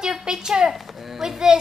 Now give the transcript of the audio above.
Your picture with this.